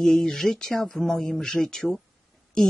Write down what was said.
Jej życia w moim życiu i